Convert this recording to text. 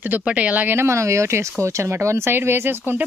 దుప్పట ఎలాగైనా మనం వేవ్ చేసుకోవచ్చు అనమాట. వన్ సైడ్ వేసేసుకుంటే.